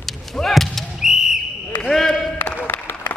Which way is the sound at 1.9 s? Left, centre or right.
Centre.